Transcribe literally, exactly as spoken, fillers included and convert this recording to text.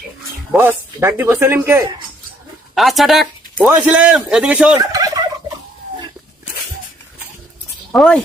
বস, ডাক দিব সেলিমকে? আচ্ছা, ডাক। ওই সেলিম, এদিকে শোন। ওই।